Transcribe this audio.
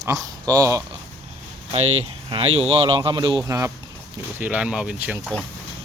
อ๋อก็ ใครหาอยู่ก็ลองเข้ามาดูนะครับ อยู่ที่ร้านมาวินเชียงกง